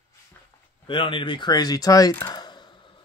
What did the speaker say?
They don't need to be crazy tight.